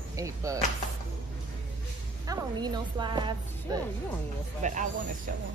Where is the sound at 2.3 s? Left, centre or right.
Centre.